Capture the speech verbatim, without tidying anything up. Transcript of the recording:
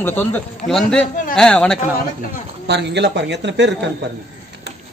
உங்களை தொந்து இங்க வந்து ஆ வணக்கண்ணா வணக்கண்ணா. பாருங்க, இங்கெல்லாம் பாருங்க எத்தனை பேர் இருக்காங்க பாருங்க.